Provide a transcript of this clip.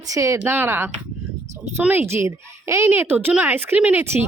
সে দাঁড়া, সবসময় জেদ। এই নে, তোর জন্য আইসক্রিম এনেছি।